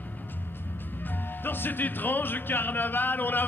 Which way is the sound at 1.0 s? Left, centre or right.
Left.